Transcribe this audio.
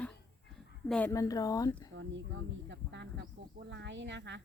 แดดมันร้อน ตอนนี้ก็มีกัปตันกับโกโก้ไลท์นะคะ